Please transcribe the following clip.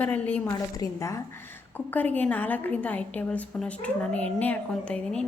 ಕುಕ್ಕರಲ್ಲಿ ಮಾಡೋದ್ರಿಂದ ಕುಕ್ಕರ್ಗೆ 4ರಿಂದ 5 ಟೇಬಲ್ ಸ್ಪೂನಷ್ಟು ನಾನು ಎಣ್ಣೆ ಹಾಕ್ಕೊತಾ ಇದ್ದೀನಿ.